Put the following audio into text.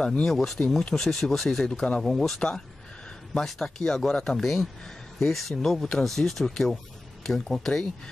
Pra mim, eu gostei muito, não sei se vocês aí do canal vão gostar, mas tá aqui agora também esse novo transistor que eu encontrei.